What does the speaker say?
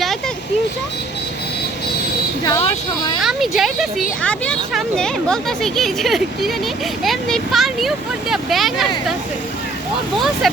যাইতে কি হয়েছে? যাওয়ার সময় আমি যাইতেছি, আদিয়ার সামনে বলতেছে কি যে কি জানি এমনি পানি উপর দিয়ে ব্যাগ আসতেছে। ও বলছে।